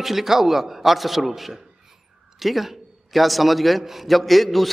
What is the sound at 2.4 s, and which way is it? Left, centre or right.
A man's voice, centre.